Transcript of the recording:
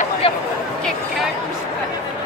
Kijk.